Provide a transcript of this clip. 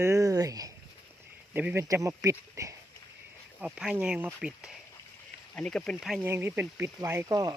ย เดี๋ยวพี่เพนจะมาปิด เอาผ้าแยงมาปิด อันนี้ก็เป็นผ้าแยงที่เป็นปิดไว้ก็